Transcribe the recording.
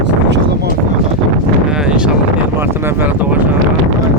İnşallah martın əvvəli. Hə, inşallah deyir martın əvvəli doğacaq.